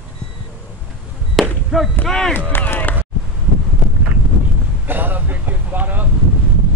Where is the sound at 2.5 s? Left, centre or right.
Left.